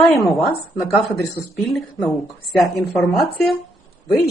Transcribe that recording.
Вітаємо вас на кафедрі суспільних наук. Вся інформація ви.